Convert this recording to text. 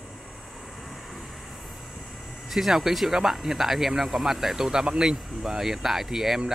Xin chào quý anh chị và các bạn, hiện tại thì em đang có mặt tại Toyota Bắc Ninh và hiện tại thì em